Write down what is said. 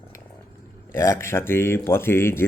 একসাথে পথে।